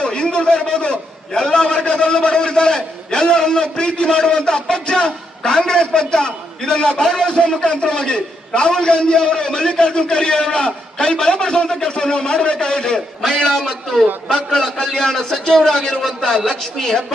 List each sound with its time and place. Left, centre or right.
0.0 s a man's voice: left